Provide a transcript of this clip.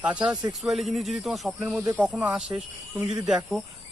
তাছাড়া সেক্সুয়ালি জিনিস যদি তোমার স্বপ্নের মধ্যে কখনো আসে, তুমি যদি দেখো,